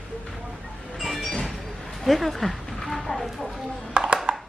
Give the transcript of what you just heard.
นี่ค่ะ